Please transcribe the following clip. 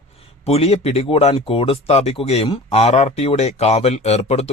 പുലിയെ പിടികൂടാൻ കൂട് സ്ഥാപിക്കുകയും RRTയുടെ കാവൽ ഏർപ്പെടുത്തുകയും.